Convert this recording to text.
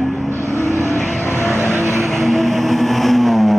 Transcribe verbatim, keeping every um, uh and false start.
(no speech)